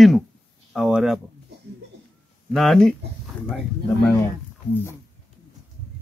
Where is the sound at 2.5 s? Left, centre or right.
Centre.